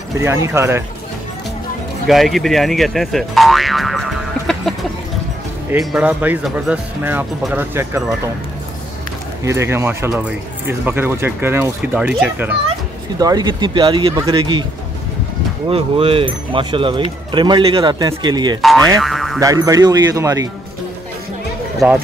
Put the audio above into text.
बिरयानी खा रहा है, गाय की बिरयानी कहते हैं इसे। एक बड़ा भाई ज़बरदस्त, मैं आपको बकरा चेक करवाता हूँ। ये देखें माशाल्लाह भाई, इस बकरे को चेक करें, उसकी दाढ़ी चेक करें, इसकी दाढ़ी कितनी प्यारी है बकरे की। ओए होए माशाल्लाह भाई, ट्रिमर लेकर आते हैं इसके लिए। हैं दाढ़ी बड़ी हो गई है तुम्हारी। रात।